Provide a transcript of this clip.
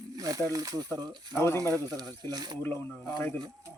మెథడ్లు చూస్తారు, dosing method చూస్తారు కదా పిల్లలు, ఊర్లో ఉన్న రైతులు.